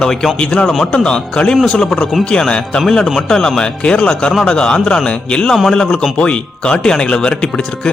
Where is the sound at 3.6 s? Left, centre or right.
Left.